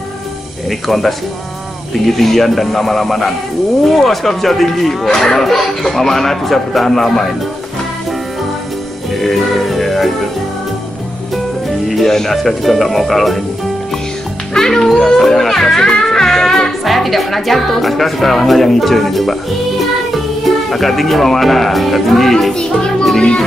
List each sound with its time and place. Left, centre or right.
0.7 s speech: centre
9.1 s music: centre
11.9 s speech: centre
14.5 s speech: centre
20.4 s speech: centre
22.5 s music: centre